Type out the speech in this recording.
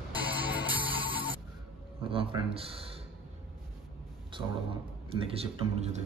அவ்வளோதான் friends. So அவ்வளோதான், இன்றைக்கி ஷிஃப்ட்டு முடிஞ்சது.